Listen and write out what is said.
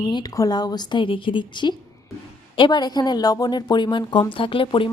Minute খোলা অবস্থায় রেখে দিচ্ছি। এবার এখানে লবণের পরিমাণ কম থাকলে পরিমাণ।